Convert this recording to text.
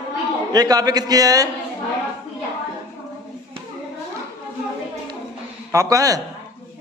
ये कॉपी किसकी है? आपका है?